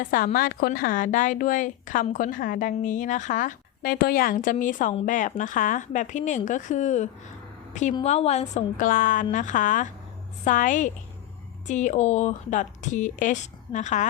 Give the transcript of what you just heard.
สามารถค้นหาได้ด้วยคำค้นหาดังนี้นะคะ ในตัวอย่างจะมี 2 แบบนะคะ แบบที่ 1 ก็คือ พิมพ์ว่าวันสงกรานต์นะคะ site go.th นะคะ